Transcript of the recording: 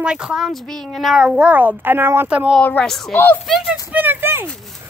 Like clowns being in our world, and I want them all arrested. Oh, fidget spinner thing!